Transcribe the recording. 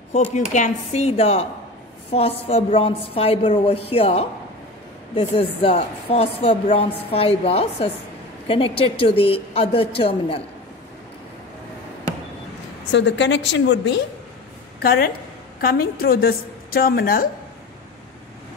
Hope you can see the phosphor bronze fiber over here. This is the phosphor bronze fiber, so it's connected to the other terminal. So the connection would be current coming through this terminal.